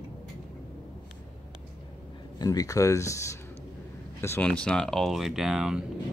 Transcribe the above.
And because this one's not all the way down,